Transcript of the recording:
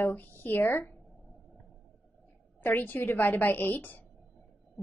So here, 32 divided by 8.